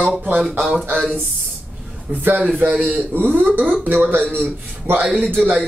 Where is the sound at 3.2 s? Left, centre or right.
Right.